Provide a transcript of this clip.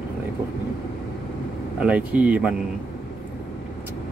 อะไรพวกนี้ อะไรที่มัน